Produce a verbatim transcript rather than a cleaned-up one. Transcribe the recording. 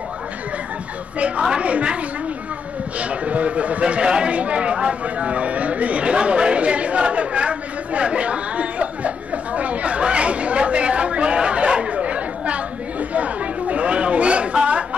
Say obvious. Matrimonio de sesenta años. We are.